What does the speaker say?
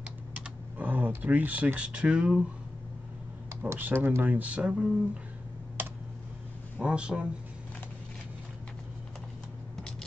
362. Oh, 797. Awesome.